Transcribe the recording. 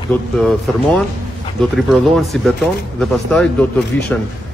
Do të thërrmohen, do të riprodhohen si beton dhe pastaj do të vishen.